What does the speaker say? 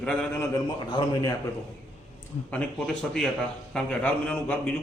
રાજાનો જન્મ 18 મહિને આપ્યો હતો અને પોતે સતી હતા, કારણ કે 18 મહિનાનું ગર્ભ બીજું.